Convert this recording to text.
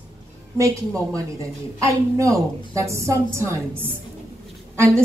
making more money than you. I know that sometimes, and this